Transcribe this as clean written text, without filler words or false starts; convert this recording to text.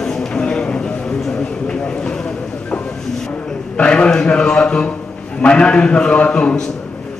Tribal వెల్ఫేర్లు కావచ్చు, minority వెల్ఫేర్లు కావచ్చు.